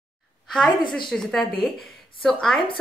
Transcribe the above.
Hi, this is Sreejita De. So I'm so